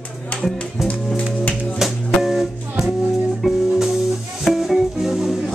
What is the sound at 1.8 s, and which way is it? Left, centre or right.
Music, centre.